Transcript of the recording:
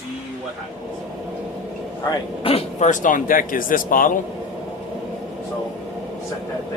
See what happens. All right, first on deck is this bottle. So set that